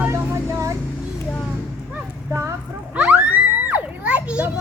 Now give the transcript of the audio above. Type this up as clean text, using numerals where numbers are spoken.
Доганяй. І я. Так, проходимо. Лови.